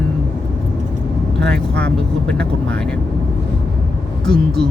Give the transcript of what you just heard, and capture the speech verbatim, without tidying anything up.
ทนายความหรือคุณเป็นนักกฎหมายเนี่ย กึ่งกึ่ง